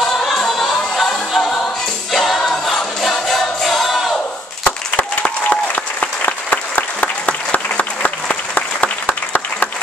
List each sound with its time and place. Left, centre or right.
0.0 s music: centre
2.1 s choir: centre
4.6 s a sound: left
5.5 s applause: left